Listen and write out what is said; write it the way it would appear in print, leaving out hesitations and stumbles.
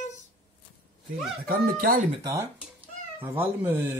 Τέλεια. Θα κάνουμε κι άλλη μετά. Θα βάλουμε.